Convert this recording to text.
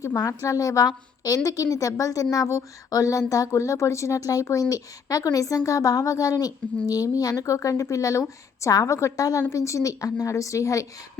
మాట్లాడలేవా? ఎందుకు ఇన్ని దెబ్బలు తిన్నావు? ఒళ్ళంతా కుళ్ళ పొడిచినట్లయిపోయింది నాకు. నిజంగా బావగారిని ఏమీ అనుకోకండి పిల్లలు, చావ కొట్టాలనిపించింది అన్నాడు శ్రీహరి.